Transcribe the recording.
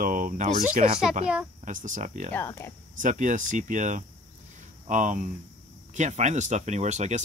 So now we're just going to have to buy. That's the sepia. Yeah, okay. Sepia, sepia. Can't find this stuff anywhere, so I guess